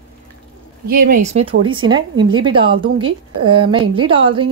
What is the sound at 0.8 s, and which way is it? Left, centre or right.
Speech, right.